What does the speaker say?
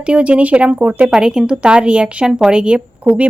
জাতীয় জিনিস এরম করতে পারে, কিন্তু তার রিয়াকশান পরে গিয়ে খুবই।